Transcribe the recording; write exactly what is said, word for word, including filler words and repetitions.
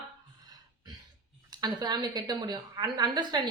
அந்த ஃபேமிலி கட்ட முடியும். An understanding.